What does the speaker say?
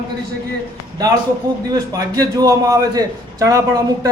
કરી શકીએ. દાળ તો કોઈક દિવસ ભાગ્યે જ જોવામાં આવે છે. ચણા પણ અમુક.